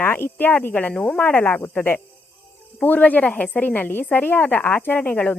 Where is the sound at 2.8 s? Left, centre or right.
Left.